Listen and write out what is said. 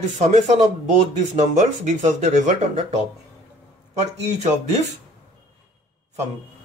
The summation of both these numbers gives us the result on the top for each of these sum.